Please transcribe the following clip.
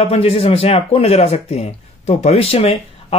जैसी समस्याएं आपको नजर आ सकती हैं। तो भविष्य में।